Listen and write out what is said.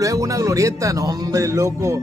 Luego una glorieta, no hombre, loco.